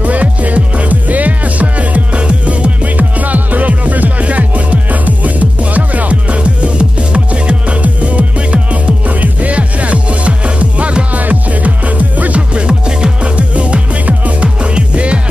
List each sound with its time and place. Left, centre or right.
0.0 s music: right
11.1 s music: right